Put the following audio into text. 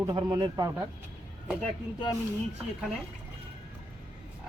হরমোনের পাউডার। এটা কিন্তু আমি নিয়েছি এখানে।